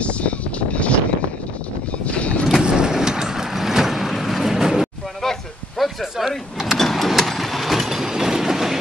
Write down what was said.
Back set. Front set, ready?